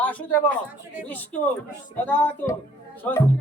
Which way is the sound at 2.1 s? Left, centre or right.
Centre.